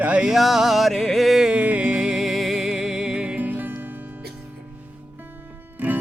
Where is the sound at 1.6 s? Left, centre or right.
Right.